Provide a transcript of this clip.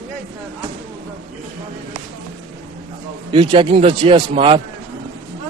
You checking the chairs, Mar?